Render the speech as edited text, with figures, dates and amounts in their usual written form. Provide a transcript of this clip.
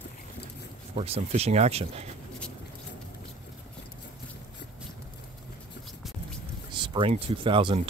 for some fishing action. Spring 2000.